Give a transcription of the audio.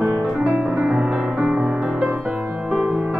(no speech)